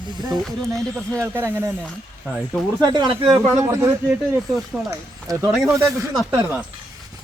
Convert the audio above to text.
ഇവിടെ ഒരു 90% ആൾക്കാർ അങ്ങനെ തന്നെയാണ്. ടൂറിസമായിട്ട് കണക്ട് ചെയ്തപ്പോഴാണ് കുറച്ച് ചെയ്തിട്ട് ഒരു 8 വർഷത്തോളമായി. തുടങ്ങിയ സമയത്ത് കൃഷി നഷ്ടമായിരുന്നാ?